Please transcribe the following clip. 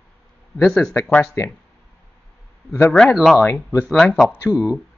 This is the question. The red line with length of 2